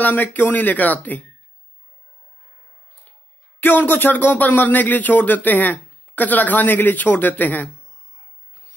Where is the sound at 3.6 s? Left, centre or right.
Left.